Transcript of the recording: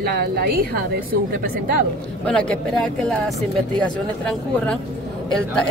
La hija de su representado. Bueno, hay que esperar que las investigaciones transcurran.